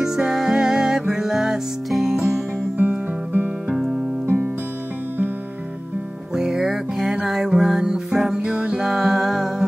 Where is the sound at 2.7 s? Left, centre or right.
Right.